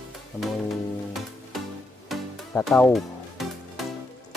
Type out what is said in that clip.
Amoy kakao.